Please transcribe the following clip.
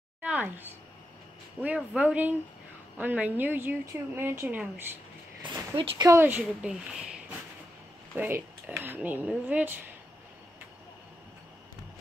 Guys, we are voting on my new YouTube mansion house. Which color should it be? Wait, let me move it.